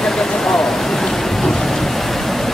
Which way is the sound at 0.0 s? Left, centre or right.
Centre.